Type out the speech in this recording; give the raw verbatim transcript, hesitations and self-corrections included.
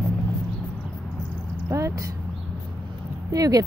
But you get